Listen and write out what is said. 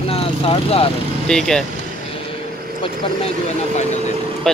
ना 60,000। ठीक है। 55 में जो है ना फाइनल दे।